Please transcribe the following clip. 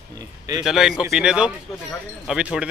तो चलो इनको पीने दो, अभी थोड़ी।